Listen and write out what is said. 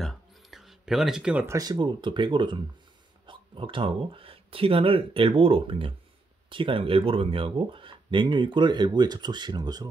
배관의 직경을 85부터 100으로 좀 확장하고 T관을 엘보로 변경, T관을 엘보로 변경하고 냉류 입구를 엘보에 접속시키는 것으로.